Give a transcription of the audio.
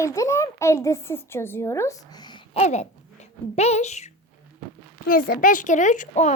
Eldeli hem eldesiz çözüyoruz. Evet. 5, neyse, 5 kere 3 10.